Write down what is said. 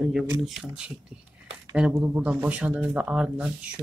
Önce bunu içinden çektik. Yani bunu buradan boşaldığınızda ardından.